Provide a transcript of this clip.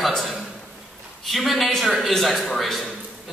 Hudson. Human nature is exploration.